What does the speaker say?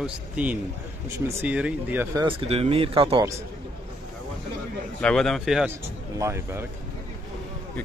60 واش من série DFSK 2014. العواده ما فيهاش، الله يبارك.